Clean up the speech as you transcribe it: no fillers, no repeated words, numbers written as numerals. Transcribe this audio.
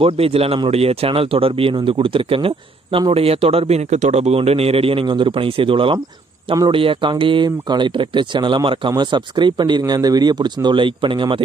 Board பேஜில் நம்மளுடைய channel தொடர்பு எண் வந்து கொடுத்துருக்கேங்க. நம்மளுடைய தொடர்பு எண்ணுக்கு தொடர்பு கொண்டு நேரடியாக நீங்கள் வந்து விற்பனை செய்து கொள்ளலாம். நம்மளுடைய காங்கேயம் காலை டிராக்டர் சேனலை மறக்காமல் சப்ஸ்கிரைப் பண்ணிடுங்க. அந்த வீடியோ பிடிச்சிருந்தோ லைக் பண்ணுங்கள். மற்ற